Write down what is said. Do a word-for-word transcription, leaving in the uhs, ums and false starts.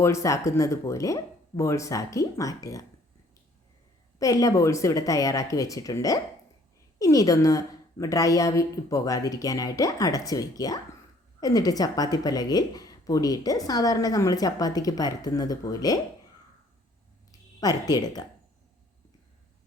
Balls ആക്കുന്നത് പോലെ ബോൾസാക്കി മാറ്റുക. അപ്പോൾ എല്ലാ ബോൾസും ഇവിടെ തയ്യാറാക്കി വെച്ചിട്ടുണ്ട്. ഇനി ഇതൊന്ന് ഡ്രൈ ആവി പോകാതിരിക്കാനായിട്ട് അടച്ച് വയ്ക്കുക. എന്നിട്ട് ചപ്പാത്തി പലകയിൽ പൊടിയിട്ട് സാധാരണ നമ്മൾ ചപ്പാത്തിക്ക് പരത്തുന്നത് പോലെ പരത്തിയെടുക്കുക.